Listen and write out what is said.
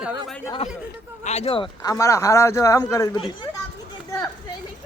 આ જો, આ મારા હારા જો આમ કરે છે બધી.